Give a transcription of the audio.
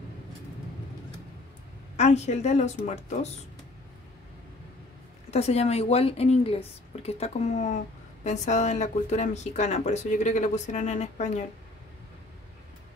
Ángel de los Muertos. Esta se llama igual en inglés, porque está como pensado en la cultura mexicana, por eso yo creo que lo pusieron en español.